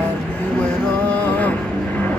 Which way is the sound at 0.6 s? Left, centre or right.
Centre.